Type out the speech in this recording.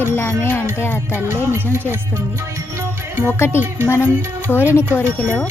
వెళ్ళామే అంటే ఆ తల్లే నిజం చేస్తుంది. ఒకటి మనం కోరిన కోరికలో.